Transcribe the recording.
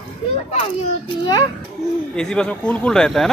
क्यों चाहिए होती है? एसी बस में कूल कूल रहता है ना।